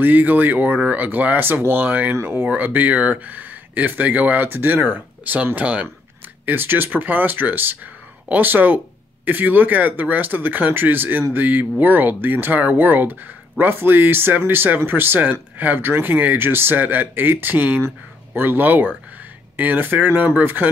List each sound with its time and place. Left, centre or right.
0.0 s speech: right
2.1 s speech: right
2.5 s speech: right
6.4 s speech: right